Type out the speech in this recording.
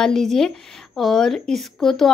लीजिए। और इसको तो।